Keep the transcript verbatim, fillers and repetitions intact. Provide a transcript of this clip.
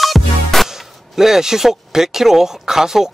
네, 시속 백 킬로미터 가속.